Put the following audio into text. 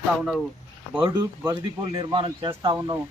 ఉన్నారు. బస్ డిపోల నిర్మాణం చేస్తూ ఉన్నాం.